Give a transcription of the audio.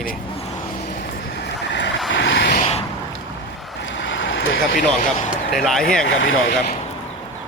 นี่ เบิ่งครับพี่น้องครับได้หลายแห้งครับพี่น้องครับ